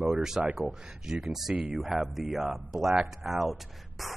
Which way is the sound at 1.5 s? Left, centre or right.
Right.